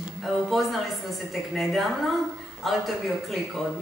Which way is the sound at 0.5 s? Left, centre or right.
Centre.